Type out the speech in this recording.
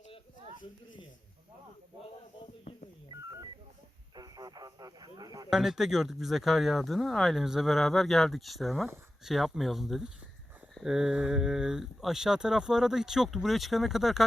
İnternette gördük bize kar yağdığını. Ailemizle beraber geldik işte hemen. Şey yapmayalım dedik. Aşağı taraflara da hiç yoktu. Buraya çıkana kadar kar